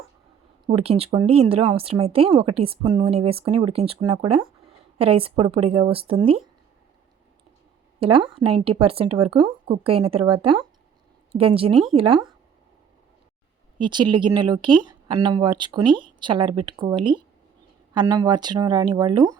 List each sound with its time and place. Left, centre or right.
0.7 s a woman's voice: right
7.9 s a woman's voice: right
11.7 s speech: centre
11.9 s a woman's voice: right
13.7 s a woman's voice: centre